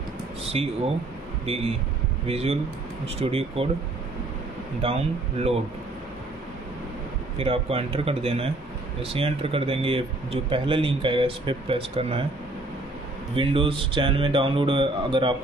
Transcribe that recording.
CODE Visual Studio Code download. फिर आपको enter कर देना है। जैसे ही एंटर कर देंगे, ये जो पहला लिंक आएगा इस पर प्रेस करना है। विंडोज़ 10 में डाउनलोड अगर आप।